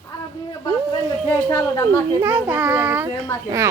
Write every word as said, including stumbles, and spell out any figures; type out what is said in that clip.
আর আপনি বাথরুমে।